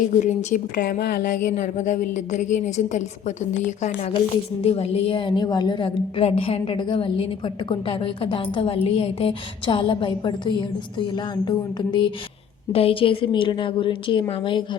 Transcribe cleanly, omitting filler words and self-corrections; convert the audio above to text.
గురించి ప్రేమ అలాగే నర్మద వీళ్ళిద్దరికీ నిజం తెలిసిపోతుంది. ఇక నగలు తీసింది వల్లియే అని వాళ్ళు రెడ్ హ్యాండెడ్గా వల్లిని పట్టుకుంటారు. ఇక దాంతో వల్లి అయితే చాలా భయపడుతూ ఏడుస్తూ ఇలా అంటూ ఉంటుంది. దయచేసి మీరు నా గురించి మామయ్య గారు.